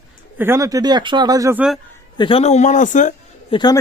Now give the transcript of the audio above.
এখানে টেডি 128 আছে, এখানে ওমান আছে, এখানে।